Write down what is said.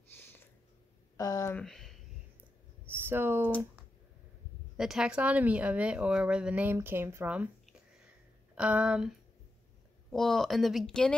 So the taxonomy of it, or where the name came from, well, in the beginning,